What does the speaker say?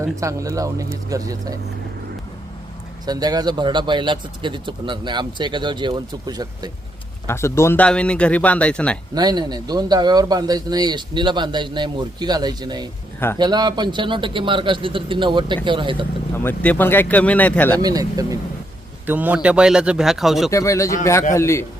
चांगलं लावणे हेच गरजेचं आहे. संध्याकाळचा भरडा बैलाच कधी चुकणार नाही. आमचं एखाद्या वेळी जेवण चुकू शकतंय. असं दोन दाव्यांनी घरी बांधायचं नाही. नाही नाही नाही, दोन दाव्यावर बांधायचं नाही, एसनीला बांधायचं नाही, मोरकी घालायची नाही. ह्याला 95% मार्क असले तर ती 90 टक्क्यावर आहेत आता. मग ते पण काही कमी नाही त्याला. कमी नाही, कमी नाही. तो मोठ्या बैलाचं भ्या खाऊ शकतो. मोठ्या बैलाची भ्या खाल्ली.